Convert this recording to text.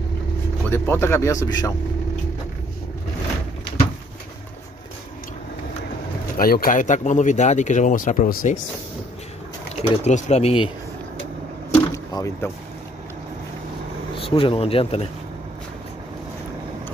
Ficou de ponta cabeça o bichão. Aí o Caio tá com uma novidade que eu já vou mostrar pra vocês. Que ele trouxe pra mim aí. Ó, então. Suja, não adianta, né?